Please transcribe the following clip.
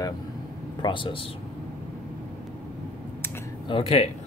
process. Okay,